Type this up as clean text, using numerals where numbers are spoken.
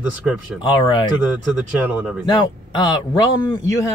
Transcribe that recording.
Description. All right. To the channel and everything. Now, rum, you have.